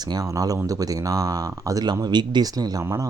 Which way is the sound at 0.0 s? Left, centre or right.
Right.